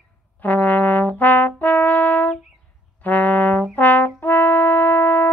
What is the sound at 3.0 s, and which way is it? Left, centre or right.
Music, left.